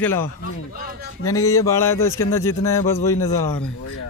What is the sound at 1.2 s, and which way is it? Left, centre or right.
Speech, centre.